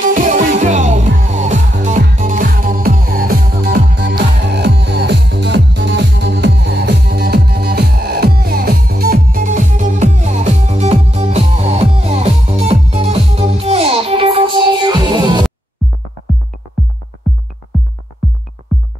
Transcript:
Here we go.